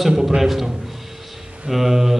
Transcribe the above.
По проекту.